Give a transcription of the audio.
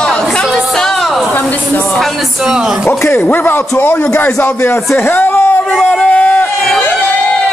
Come to Seoul. Come to Seoul. Come to Seoul. Okay, wave out to all you guys out there and say hello, everybody!